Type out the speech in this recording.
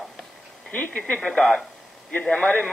ठीक इसी प्रकार यदि हमारे।